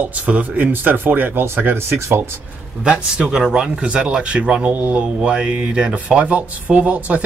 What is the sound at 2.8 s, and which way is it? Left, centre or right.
A man's voice, centre.